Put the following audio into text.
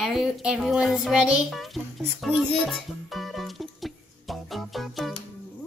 Everyone is ready. Squeeze it.